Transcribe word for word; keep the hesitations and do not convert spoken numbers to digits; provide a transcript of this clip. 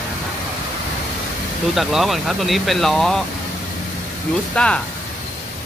ดูจากล้อก่อนครับ ตัวนี้เป็นล้อ ยูสตา